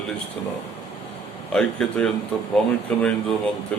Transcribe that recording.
చెల్లిస్తున్నాం. ఐక్యత ఎంత ప్రాముఖ్యమైందో మాకు.